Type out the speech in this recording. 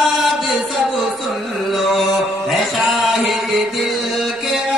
सब सुन लो, है शाहिद दिल के।